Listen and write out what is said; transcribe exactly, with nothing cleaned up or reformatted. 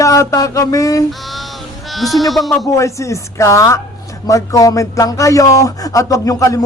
Ata kami. Gusto niyo bang mabuhay si Iska? Mag-comment lang kayo at huwag niyong kalimutan.